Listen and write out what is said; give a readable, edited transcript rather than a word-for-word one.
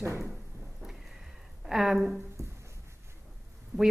We